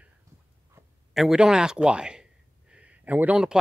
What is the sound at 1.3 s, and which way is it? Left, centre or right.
Speech, centre.